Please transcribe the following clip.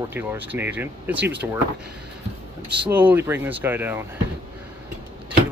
$14 Canadian. It seems to work. I'm slowly bringing this guy down. Take a